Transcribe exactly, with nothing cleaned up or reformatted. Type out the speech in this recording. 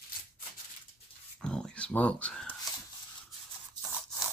Holy smokes.